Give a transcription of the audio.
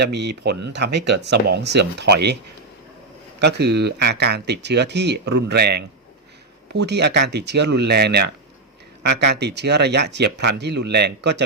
จะมีผลทำให้เกิดสมองเสื่อมถอย ก็คืออาการติดเชื้อที่รุนแรง ผู้ที่อาการติดเชื้อรุนแรงเนี่ย อาการติดเชื้อระยะเฉียบพลันที่รุนแรงก็จะ